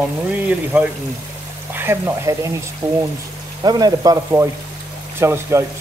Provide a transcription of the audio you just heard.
I'm really hoping, I have not had any spawns. I haven't had a butterfly telescope.